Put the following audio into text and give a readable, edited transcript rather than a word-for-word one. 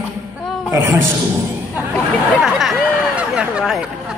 at high school. Yeah, right.